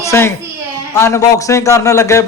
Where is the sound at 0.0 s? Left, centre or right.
Centre.